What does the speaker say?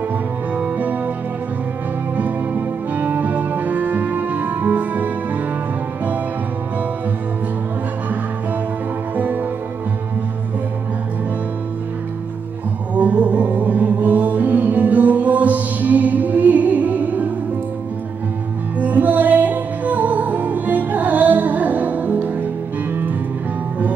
今度もし生まれ変われたら。